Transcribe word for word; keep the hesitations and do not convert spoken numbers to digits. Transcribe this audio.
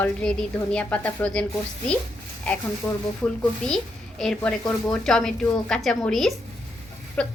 Already ধনিয়া পাতা frozen করছি, এখন করব ফুলকপি, এরপরে করব টমেটো, কাঁচামরিচ।